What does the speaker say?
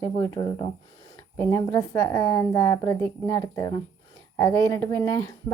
പോയിട്ടുള്ളൂ കേട്ടോ. പിന്നെ പ്രതിജ്ഞ നടത്തുകയാണ്. അത് കഴിഞ്ഞിട്ട് പിന്നെ.